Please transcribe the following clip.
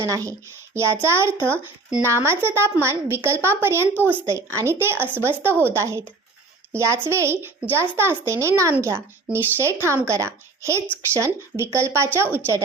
आहे. याचा अर्थ नामाचं तापमान विकल्पापर्यंत पोहोचतंय आणि ते अस्वस्थ होत आहेत. याच वेळी जास्त आस्थेने नाम घ्या, निश्चय ठाम करा. हेच क्षण विकल्पाच्या उच्चाटनाचे.